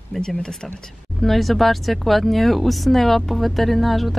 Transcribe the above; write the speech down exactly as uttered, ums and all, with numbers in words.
Będziemy testować. No i zobaczcie, jak ładnie usnęła po weterynarzu.